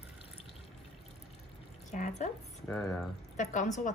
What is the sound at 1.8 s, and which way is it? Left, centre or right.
Speech, left.